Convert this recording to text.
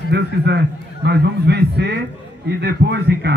Se Deus quiser, nós vamos vencer e depois, Ricardo.